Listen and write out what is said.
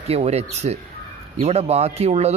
ഒരു എച്ച്, ഇവിടെ ബാക്കിയുള്ളത്.